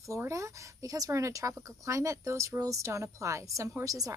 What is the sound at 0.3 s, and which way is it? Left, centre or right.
A woman's voice, right.